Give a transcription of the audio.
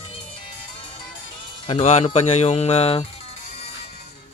Ano-ano pa niya yung